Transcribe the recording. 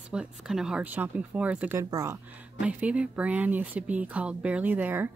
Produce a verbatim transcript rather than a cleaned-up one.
What's kind of hard shopping for is a good bra. My favorite brand used to be called Barely There.